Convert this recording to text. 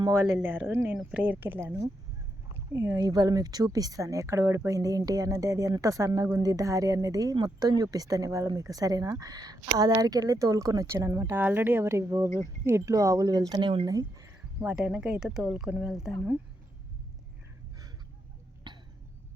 అమ్మ వాళ్ళు వెళ్ళారు, నేను ప్రేయర్కి వెళ్ళాను. ఇవాళ మీకు చూపిస్తాను ఎక్కడ పడిపోయింది ఏంటి అన్నది, అది ఎంత సన్నగా ఉంది దారి అనేది మొత్తం చూపిస్తాను ఇవాళ మీకు, సరేనా? ఆ దారికి వెళ్ళి తోలుకొని వచ్చాను అనమాట. ఆల్రెడీ ఎవరి ఎడ్లు ఆవులు వెళ్తూనే ఉన్నాయి, వాటి వెనక అయితే తోలుకొని వెళ్తాను.